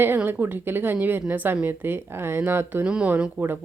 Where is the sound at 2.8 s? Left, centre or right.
Centre.